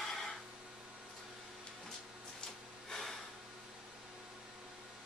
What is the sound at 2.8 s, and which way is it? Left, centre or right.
Snort, centre.